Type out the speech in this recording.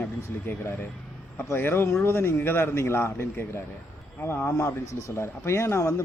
அப்படின்னு சொல்லி கேட்குறாரு. அப்போ இரவு முழுவதும் நீங்கள் இங்கே தான் இருந்தீங்களா அப்படின்னு கேட்குறாரு. அவன் ஆமாம் அப்படின்னு சொல்லி சொல்கிறாரு. அப்போ ஏன் நான் வந்து